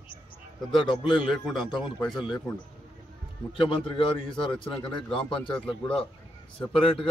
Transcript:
పెద్ద డబ్బులేం లేకుండా, అంతకుముందు పైసలు లేకుండా ముఖ్యమంత్రి గారు ఈసారి వచ్చినాకనే గ్రామ పంచాయతీలకు కూడా సెపరేట్గా.